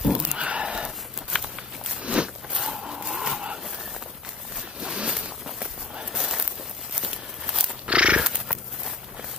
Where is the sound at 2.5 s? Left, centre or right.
Centre.